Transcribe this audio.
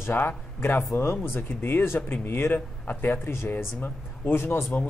Já gravamos aqui desde a primeira até a 30ª. Hoje nós vamos